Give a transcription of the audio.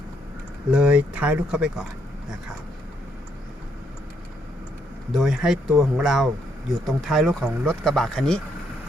เลยท้ายรถเข้าไปก่อนนะครับ โดยให้ตัวของเราอยู่ตรงท้ายรถของรถกระบะคันนี้